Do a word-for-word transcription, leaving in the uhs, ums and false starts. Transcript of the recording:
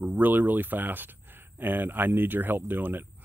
really, really fast, and I need your help doing it.